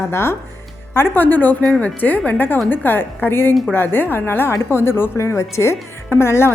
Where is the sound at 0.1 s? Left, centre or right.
Left.